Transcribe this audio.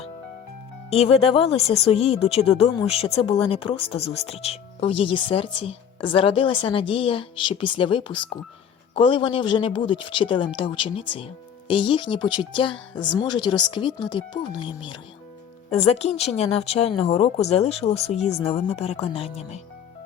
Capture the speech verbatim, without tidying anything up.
І видавалося Суї, йдучи додому, що це була не просто зустріч. В її серці зародилася надія, що після випуску, коли вони вже не будуть вчителем та ученицею, їхні почуття зможуть розквітнути повною мірою. Закінчення навчального року залишило Суї з новими переконаннями.